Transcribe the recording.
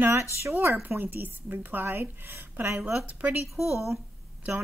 Not sure, Pointy replied, but I looked pretty cool. Don't